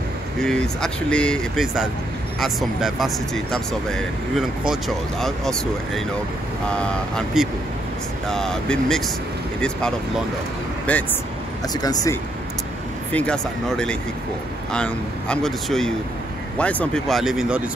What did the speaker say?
It's actually a place that has some diversity in terms of different cultures, also, and people being mixed in this part of London. But as you can see, fingers are not really equal, and I'm going to show you why some people are living in all these.